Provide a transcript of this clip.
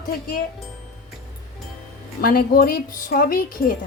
থেকে মানে গরিব সবই খেয়ে থাকে।